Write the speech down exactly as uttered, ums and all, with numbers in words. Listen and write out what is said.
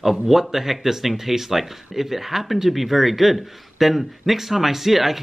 of what the heck this thing tastes like. If it happened to be very good, then next time I see it, I can